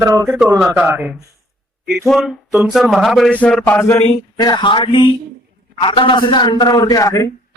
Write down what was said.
अंतरावरती टोल नाका आहे. इथून तुमचं महाबळेश्वर, पाचगणी हे हार्डली अर्धा तासाच्या अंतरावरती आहे.